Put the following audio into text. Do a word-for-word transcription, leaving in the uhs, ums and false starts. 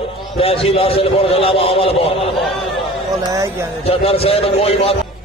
तहसील हासिलपुर, जिला बहावलपुर। चदर साहब कोई बात।